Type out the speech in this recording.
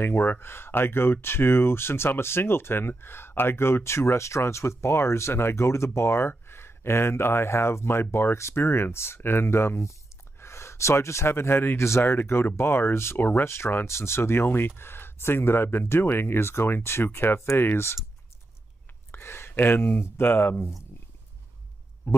Where I go to, since I'm a singleton, I go to restaurants with bars, and I go to the bar and I have my bar experience. And so I just haven't had any desire to go to bars or restaurants. And so the only thing that I've been doing is going to cafes. And